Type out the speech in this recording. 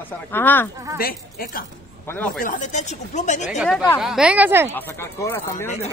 Ajá. Ve, Eka. Te vas a meter el chicumplum, venite. Véngase. A sacar colas también.